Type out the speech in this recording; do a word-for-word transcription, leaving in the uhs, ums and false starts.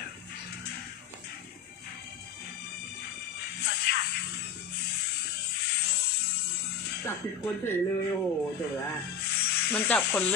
จับผิดคนเฉยเลยโอ้โหจบแล้ว มันจับคน